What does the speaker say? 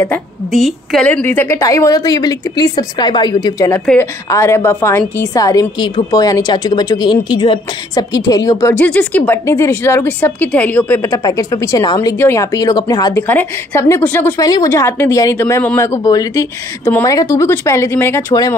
था दी कलंदरी का टाइम होता तो ये भी लिखती please subscribe our YouTube channel. फिर आरब अफान की, सारिम की, फुप्पो यानी चाचू के बच्चों की, इनकी जो है सबकी थैलियों पे और जिस जिसकी बटनी थी रिश्तेदारों की सबकी थैलियों पे मतलब पैकेट्स पे पीछे नाम लिख दिया। और यहाँ पे ये लोग अपने हाथ दिखा रहे हैं, सबने कुछ ना कुछ पहन ली, मुझे हाथ में दिया नहीं। तो मैं मम्मा को बोल रही थी, तो मम्मा ने कहा तू भी कुछ पहन ली थी, मैंने कहा छोड़े।